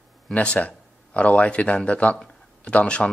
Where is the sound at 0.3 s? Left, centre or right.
Left.